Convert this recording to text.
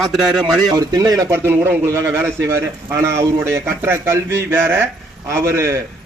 பார்த்துட்டாரு மழை, அவர் திண்ணையில படுத்துன்னு கூட உங்களுக்காக வேலை செய்வாரு. ஆனா அவருடைய கற்ற கல்வி வேற, அவரு.